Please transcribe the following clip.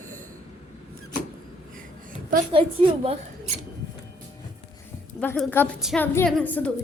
Bak kaçıyor bak. Bak kapı çaldı ya nasıl.